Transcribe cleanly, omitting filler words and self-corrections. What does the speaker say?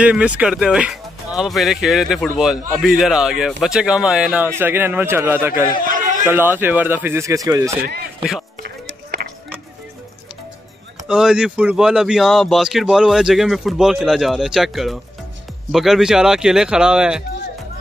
ये मिस करते हुए। वहाँ पर पहले खेल रहे थे फुटबॉल, अभी इधर आ गए। बच्चे कम आए ना, सेकंड एनुअल चल रहा था कल लास्ट पेपर था फिजिक्स के, इसकी वजह से। और जी फुटबॉल अभी यहाँ बास्केटबॉल वाले जगह में फुटबॉल खेला जा रहा है, चेक करो। बकर बेचारा अकेले खड़ा हुआ है।